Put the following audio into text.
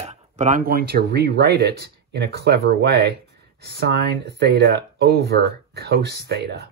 But I'm going to rewrite it in a clever way, sine theta over cos theta.